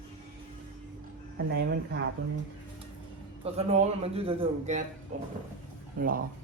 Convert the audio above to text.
อันไหนมันขาดตรงนี้ ก็ขนมมันอยู่แถวๆแก๊ส หรอ